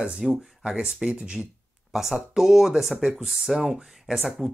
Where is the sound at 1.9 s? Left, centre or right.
Centre.